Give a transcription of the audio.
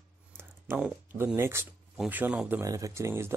Now the next function of the manufacturing is the